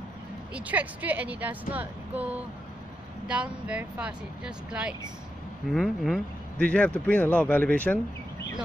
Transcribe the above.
It tracks straight and it does not go down very fast. It just glides. Did you have to put in a lot of elevation? No.